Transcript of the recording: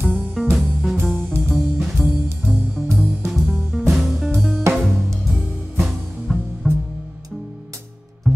(no speech)